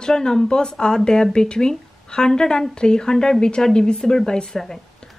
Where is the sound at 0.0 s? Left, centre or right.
Centre.